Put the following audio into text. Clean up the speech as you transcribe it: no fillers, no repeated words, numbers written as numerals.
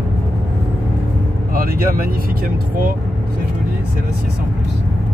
Alors les gars, magnifique M3, très joli, c'est la 6 en plus.